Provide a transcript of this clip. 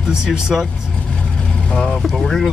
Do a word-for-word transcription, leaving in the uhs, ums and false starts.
This year sucked. Uh, but we're gonna go.